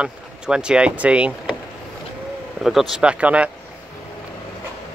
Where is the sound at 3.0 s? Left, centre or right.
Centre.